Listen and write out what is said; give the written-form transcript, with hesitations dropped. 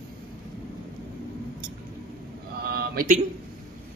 Máy tính.